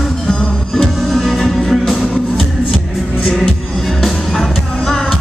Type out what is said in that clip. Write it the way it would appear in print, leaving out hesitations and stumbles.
I'm bulletproof detective. I got my